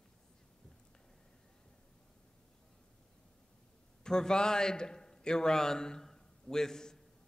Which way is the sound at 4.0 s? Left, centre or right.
Centre.